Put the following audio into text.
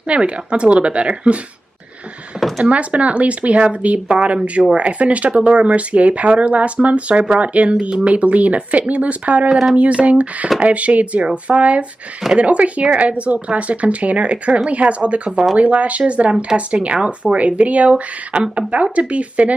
There we go. That's a little bit better. And last but not least, we have the bottom drawer. I finished up the Laura Mercier powder last month, so I brought in the Maybelline Fit Me Loose powder that I'm using. I have shade 05. And then over here, I have this little plastic container. It currently has all the Cavali lashes that I'm testing out for a video. I'm about to be finished.